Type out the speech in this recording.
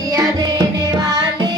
देने वाली।